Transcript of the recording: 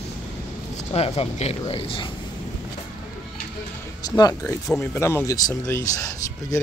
Still haven't found the Gatorades. It's not great for me, but I'm gonna get some of these spaghetti.